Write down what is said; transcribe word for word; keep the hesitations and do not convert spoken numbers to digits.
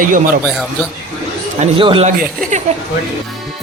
ગયો મારો ભાઈ, સમજો, આની જેવો જ લાગે.